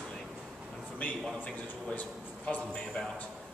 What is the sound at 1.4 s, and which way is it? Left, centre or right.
A man's voice, left.